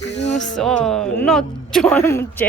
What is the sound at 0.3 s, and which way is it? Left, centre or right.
Speech, left.